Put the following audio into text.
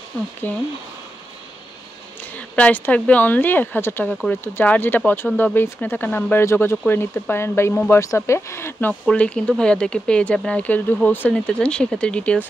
ওকে, price থাকবে only 1000 টাকা করে। তো যার যেটা পছন্দ হবে স্ক্রিনে থাকা নাম্বারে যোগাযোগ করে নিতে পারেন বা ইমো হোয়াটসঅ্যাপে নক করলেই কিন্তু ভাইয়াদেরকে পেয়ে যাবেন। আর কেউ যদি হোলসেল নিতে চান সেক্ষেত্রে ডিটেলস।